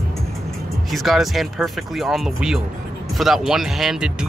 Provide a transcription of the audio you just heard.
He's got his hand perfectly on the wheel for that one-handed do.